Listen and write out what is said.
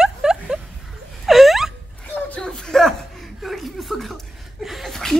Comment tu veux faire? Il y en a qui fait son.